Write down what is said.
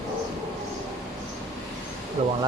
ระวัง